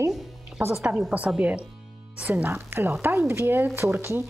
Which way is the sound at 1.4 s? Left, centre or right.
Centre.